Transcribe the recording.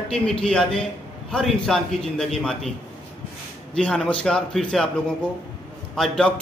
खट्टी मीठी यादें हर इंसान की ज़िंदगी में आती हैं। जी हाँ, नमस्कार फिर से आप लोगों को। आज डॉक्टर।